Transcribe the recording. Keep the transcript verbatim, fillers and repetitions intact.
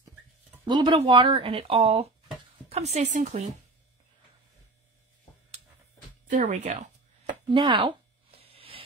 A little bit of water and it all comes nice and clean. There we go. Now,